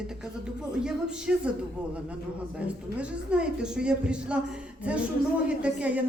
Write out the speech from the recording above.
Така задоволена. Я взагалі задоволена Нугабестом. Ви ж знаєте, що я прийшла, це що ноги таке, я.